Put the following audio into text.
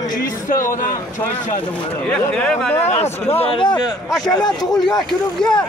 300 ta odam choy ichadi bu. Rahmat. Akalar, tug'ilgan kunimga.